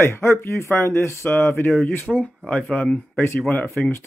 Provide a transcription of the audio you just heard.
I hope you found this video useful. I've basically run out of things.